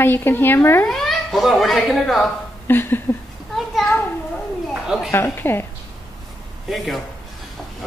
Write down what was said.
You can hammer. Hold on, we're taking it off. I don't want it. Okay. Okay. Here you go.